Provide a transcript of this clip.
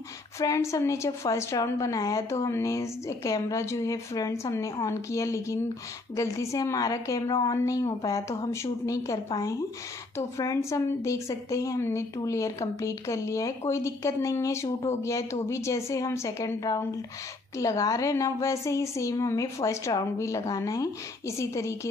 Friends हमने जब first round बनाया तो हमने कैमरा जो है फ्रेंड्स हमने ऑन किया, लेकिन गलती से हमारा कैमरा ऑन नहीं हो पाया तो हम शूट नहीं कर पाए हैं। तो फ्रेंड्स हम देख सकते हैं हमने 2 लेयर कंप्लीट कर लिया है, कोई दिक्कत नहीं है, शूट हो गया है तो भी जैसे हम सेकंड राउंड लगा रहे हैं ना वैसे ही सेम हमें फर्स्ट राउंड भी लगाना है इसी तरीके।